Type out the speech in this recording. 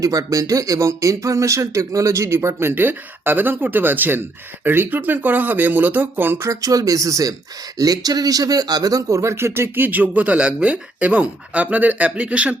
ডিপার্টমেন্টে এবং information technology ডিপার্টমেন্টে আবেদন করতে পারছেন। রিক্রুটমেন্ট করা হবে মূলত কন্ট্রাকচুয়াল বেসিসে। লেকচারার হিসেবে আবেদন করবার ক্ষেত্রে কি যোগ্যতা লাগবে এবং আপনাদের অ্যাপ্লিকেশন